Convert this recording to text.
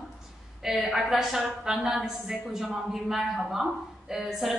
Arkadaşlar benden de size kocaman bir merhaba. Sarı